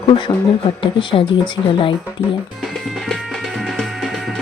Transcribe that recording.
খুব সুন্দর ঘরটাকে সাজিয়েছিল লাইট দিয়ে।